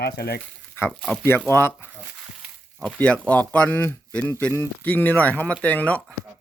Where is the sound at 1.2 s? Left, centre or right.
Left.